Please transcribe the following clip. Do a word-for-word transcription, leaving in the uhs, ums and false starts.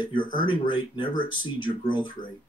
Your earning rate never exceeds your growth rate.